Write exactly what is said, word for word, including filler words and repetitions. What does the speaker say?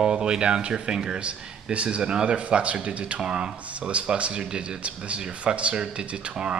All the way down to your fingers. This is another flexor digitorum. So this flexes your digits, but this is your flexor digitorum.